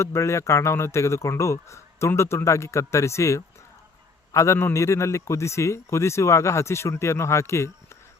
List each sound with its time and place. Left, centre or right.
0.0 s speech: left